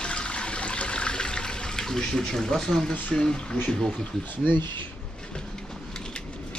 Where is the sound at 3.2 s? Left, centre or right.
Centre.